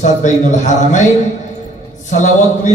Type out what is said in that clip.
بین الحرمین صلوات.